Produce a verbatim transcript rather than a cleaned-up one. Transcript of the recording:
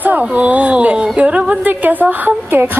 네, 여러분들께서 함께.